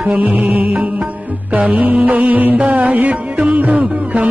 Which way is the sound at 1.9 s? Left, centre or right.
Right.